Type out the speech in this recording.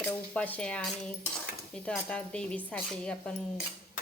तर उपास आहे आणि इथं आता देवीसाठी आपण.